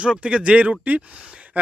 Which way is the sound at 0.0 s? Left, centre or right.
Right.